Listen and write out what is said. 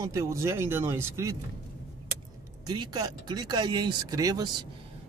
Conteúdos e ainda não é inscrito, clica aí em inscreva-se.